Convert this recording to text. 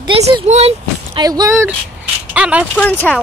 This is one I learned at my friend's house.